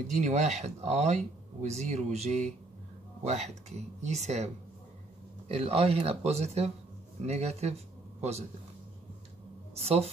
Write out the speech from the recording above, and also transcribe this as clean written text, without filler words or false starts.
يديني 1 i و0 j 1 k، يساوي ال i هنا positive، negative، positive، 0.